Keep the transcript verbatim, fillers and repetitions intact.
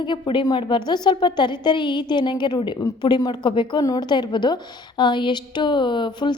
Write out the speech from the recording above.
ಪುಡಿ ಮಾಡಬಾರ್ದು, ಸ್ವಲ್ಪ ತರಿ ತರಿ ಈ ಏನಂಗೆ ರೂಢಿ ಪುಡಿ ಮಾಡ್ಕೋಬೇಕು. ನೋಡ್ತಾ ಇರ್ಬೋದು ಎಷ್ಟು ಫುಲ್.